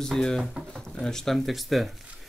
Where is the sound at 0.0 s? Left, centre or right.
Centre.